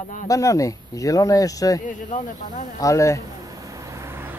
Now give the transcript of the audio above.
Banany. Zielone jeszcze. Zielone banany. Ale.